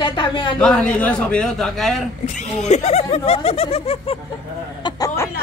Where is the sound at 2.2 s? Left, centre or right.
Left.